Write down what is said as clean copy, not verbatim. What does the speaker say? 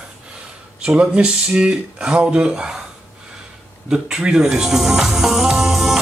So let me see how the tweeter is doing.